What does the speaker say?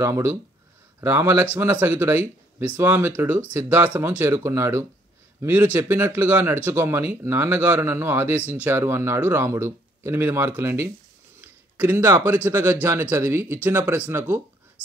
రాముడు. రామలక్ష్మణ సహితుడై విశ్వామిత్రుడు సిద్ధాశ్రమం చేరుకున్నాడు. మీరు చెప్పినట్లుగా నడుచుకోమని నాన్నగారు నన్ను ఆదేశించారు అన్నాడు రాముడు. 8 మార్కులండి. క్రింద అపరిచిత గద్యాన్ని చదివి ఇచ్చిన ప్రశ్నకు